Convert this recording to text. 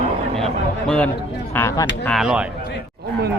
นี่ครับ 15,500